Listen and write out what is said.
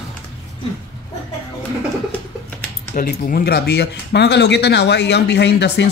Kalipungon, grabe. Mga kalugit, tanawa iyang behind the scenes.